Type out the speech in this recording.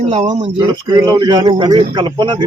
लावा म्हणजे स्क्रीन लावून घ्या आणि त्यांनी कल्पना दिली.